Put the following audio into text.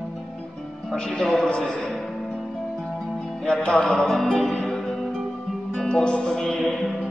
Facitelo 'o presepe e a tanno la mattina 'o posto mio.